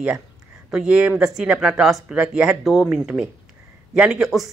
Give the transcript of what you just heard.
है। तो ये मुदस्सिर ने अपना टास्क पूरा किया है 2 मिनट में, यानी कि उस।